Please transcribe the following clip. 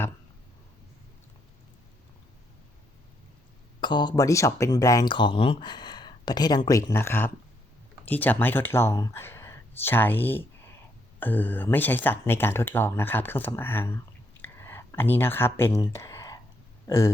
ก็ Body Shop เป็นแบรนด์ของ ประเทศอังกฤษนะครับ ที่จะไม่ทดลอง ใช้ ไม่ใช้สัตว์ในการทดลองนะครับ เครื่องสำอาง อันนี้นะครับเป็น